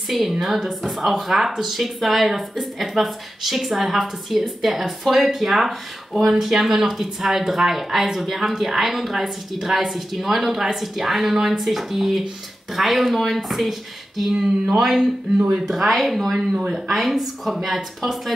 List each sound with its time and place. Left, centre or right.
0.1 s a woman's voice: centre
16.3 s speech: centre
16.8 s a woman's voice: centre